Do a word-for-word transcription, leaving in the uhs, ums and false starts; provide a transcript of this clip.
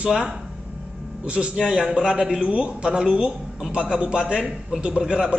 Khususnya yang berada di Luwu, Tanah Luwu, empat kabupaten untuk bergerak.